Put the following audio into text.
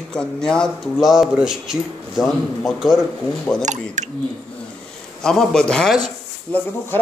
કન્યા, તુલા, વૃશ્ચિક, ધન, મકર, કુંભ અને મીન. આમાં બધા જ લગ્નો ખરાબ.